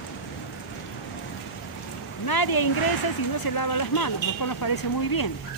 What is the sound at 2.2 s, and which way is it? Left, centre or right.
Speech, left.